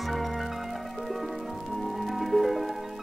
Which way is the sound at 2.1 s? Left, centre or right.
Centre.